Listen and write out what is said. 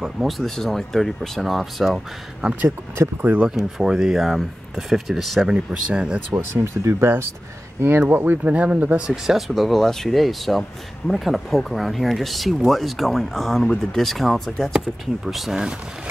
But most of this is only 30% off, so I'm typically looking for the 50 to 70%. That's what seems to do best and what we've been having the best success with over the last few days. So I'm going to kind of poke around here and just see what is going on with the discounts. Like that's 15%.